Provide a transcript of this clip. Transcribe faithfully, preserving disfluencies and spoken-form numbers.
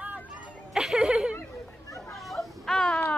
Ah.